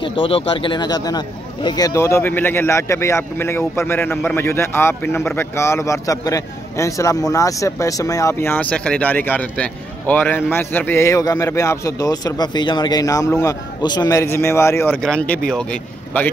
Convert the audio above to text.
दो दो करके लेना चाहते हैं ना, एक एक दो दो भी मिलेंगे, लाटे भी आपको मिलेंगे। ऊपर मेरे नंबर मौजूद हैं, आप इन नंबर पर कॉल व्हाट्सअप करें, इंशाअल्लाह मुनासिब पैसे में आप यहाँ से ख़रीदारी कर सकते हैं। और मैं सिर्फ यही होगा मेरे भाई, आपसे 200 रुपये फ़ी जानवर का इनाम लूँगा, उसमें मेरी ज़िम्मेवारी और गारंटी भी होगी। बाकी।